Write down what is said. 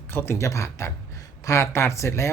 เขาถึงจะผ่าตัด ผ่าตัดเสร็จแล้ว